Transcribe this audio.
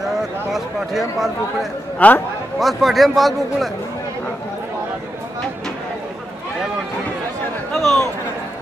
पाच पाठी आणि पाच बोकडे. हा. पाच पाठी आणि पाच बोकुळ.